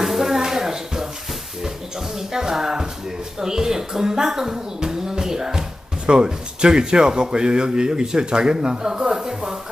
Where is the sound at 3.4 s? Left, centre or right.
Centre.